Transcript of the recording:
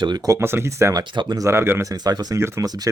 Kopmasını hiç sevmem. Kitaplığının zarar görmesini, sayfasının yırtılması bir şey.